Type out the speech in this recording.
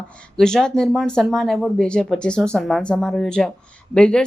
ગુજરાત નિર્માણ સન્માન એવોર્ડ 2025નો સન્માન સમારોહ યોજાયો. બિલ્ડર્સ.